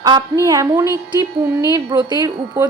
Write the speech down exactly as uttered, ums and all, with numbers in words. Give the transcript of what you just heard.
আপনি এমন একটি পুণ্যের ব্রতের উপ।